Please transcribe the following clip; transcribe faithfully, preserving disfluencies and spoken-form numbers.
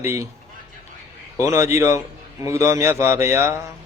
သည်ဘုန်းတော်ကြီးတော်မူသောမြတ်စွာဘုရား။